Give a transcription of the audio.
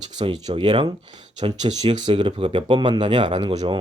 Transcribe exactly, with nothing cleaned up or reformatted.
직선이 있죠. 얘랑 전체 지엑스의 그래프가 몇 번 만나냐라는 거죠.